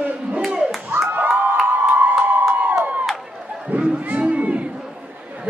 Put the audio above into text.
Bush. Group 2.